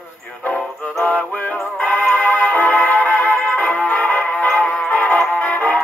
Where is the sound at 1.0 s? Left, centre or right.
Left.